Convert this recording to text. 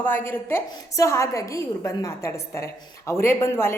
ಆಗಿರುತ್ತೆ. ಸೊ ಹಾಗಾಗಿ ಇವ್ರು ಬಂದು ಮಾತಾಡಿಸ್ತಾರೆ. ಅವರೇ ಬಂದು.